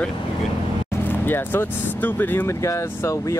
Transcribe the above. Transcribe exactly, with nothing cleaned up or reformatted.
Good. Yeah, so it's stupid humid, guys, so we